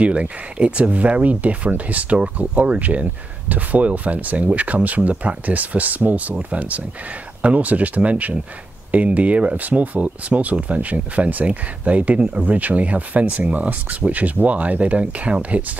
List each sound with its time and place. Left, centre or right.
0.0 s speech: right